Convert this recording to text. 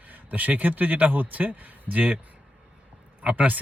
তো সেক্ষেত্রে যেটা হচ্ছে যে আপনার